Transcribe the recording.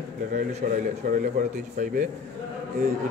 Laterally সরাইলে পরে তুই পাইবে এই।